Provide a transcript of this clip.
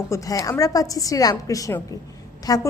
কোথায়? আমরা পাচ্ছি শ্রীরামকৃষ্ণকে। ঠাকুর।